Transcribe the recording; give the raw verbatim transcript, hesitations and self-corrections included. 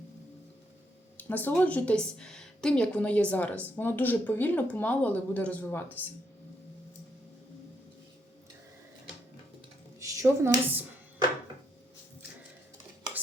Насолоджуйтесь тим, як воно є зараз. Воно дуже повільно, помалу, але буде розвиватися. Що в нас?